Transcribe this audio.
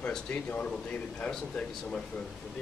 Empire State, the Honorable David Paterson. Thank you so much for being.